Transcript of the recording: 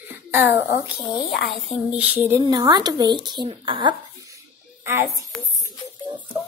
Oh, okay. I think we should not wake him up as he's sleeping so.